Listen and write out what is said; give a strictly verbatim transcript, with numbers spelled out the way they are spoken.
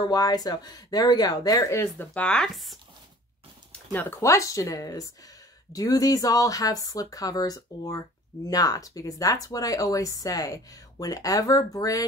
Why. So there we go. There is the box. Now the question is, do these all have slip covers or not? Because that's what I always say. Whenever brand